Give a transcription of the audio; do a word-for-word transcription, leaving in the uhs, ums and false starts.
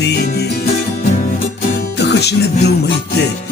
То хоч не думайте.